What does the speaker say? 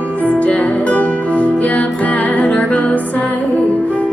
Dead. You better go safe.